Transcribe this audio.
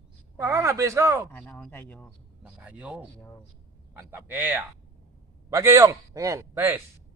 Barang habis kau. Anak orang kayo. Orang kayo. Yo. Mantap ke ya. Bagi, Yong. Pengen. Tes.